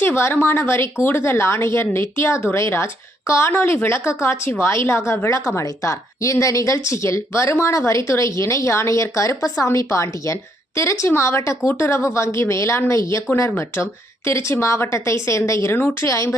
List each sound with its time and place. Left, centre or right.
0.0 s speech: left
3.5 s speech: left